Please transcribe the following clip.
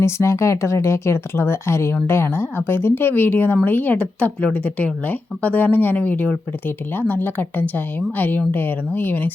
സ്നാക്കായിട്ട് റെഡിയാക്കി എടുത്തിട്ടുള്ളത് അരിയുണ്ടയാണ്. അപ്പോൾ ഇതിന്റെ വീഡിയോ നമ്മൾ ഈ അടുത്ത് അപ്ലോഡ് ചെയ്തിട്ടേ ഉള്ളേ. അപ്പോൾ അത് കാരണം ഞാൻ വീഡിയോ ഉൾപ്പെടുത്തിയിട്ടില്ല. നല്ല കട്ടൻ ചായയും അരിയുണ്ടയായിരുന്നു ഈവനിങ്.